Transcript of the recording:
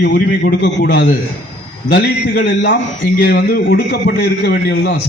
உரிமை கொடுக்கக்கூடாது, தலித்துகள் எல்லாம் இங்கே வந்து ஒடுக்கப்பட்டு இருக்க வேண்டியதுதான்.